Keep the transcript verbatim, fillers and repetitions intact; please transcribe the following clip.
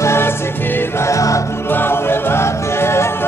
Sikina ya tulau.